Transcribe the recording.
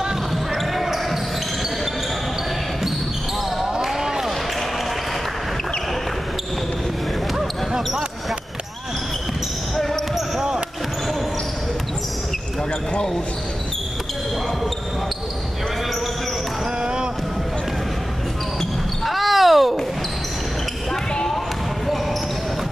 Y'all got to close. Oh!